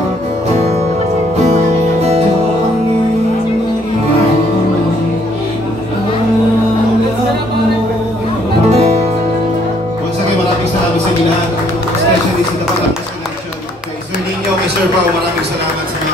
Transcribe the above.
Once again, maraming salamat sa inyo lahat, especially sa The Batangas Connection, kay Sir Nino, kay Sir Pao, maraming salamat sa mga